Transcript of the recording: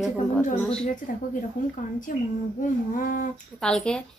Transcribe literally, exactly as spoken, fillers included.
কেমন জল উঠে গেছে দেখো, কিরকম কাঁদছে মা গো মা। কালকে।